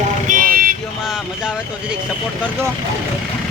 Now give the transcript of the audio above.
તો વિડીયોમાં મજા આવે તો જરીક સપોર્ટ કરજો.